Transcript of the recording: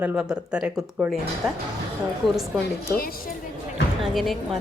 ಬರ್ತಾರೆ, ಕುತ್ಕೊಳ್ಳಿ ಅಂತ ಕೂರಿಸ್ಕೊಂಡಿತ್ತು. ಹಾಗೆಯೇ.